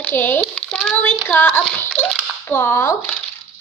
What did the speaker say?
Okay, so we got a pink ball.